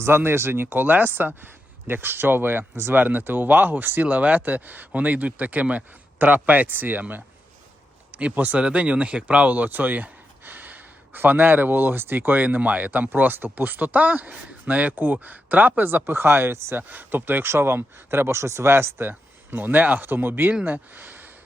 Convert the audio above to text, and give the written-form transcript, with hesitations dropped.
Занижені колеса. Якщо ви звернете увагу, всі лавети, вони йдуть такими трапеціями. І посередині в них, як правило, цієї фанери вологостійкої немає. Там просто пустота, на яку трапи запихаються. Тобто, якщо вам треба щось вести, ну, не автомобільне,